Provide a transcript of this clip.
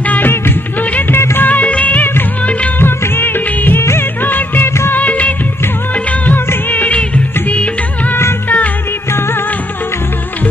তারে ধরতে পারলে মন বেড়ি, ধরতে পারলে মন বেড়ি দিতাম তারি।